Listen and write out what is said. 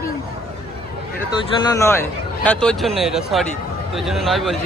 এটা তোর জন্য নয়, হ্যাঁ তোর জন্য এটা, সরি তোর জন্য নয় বলছি।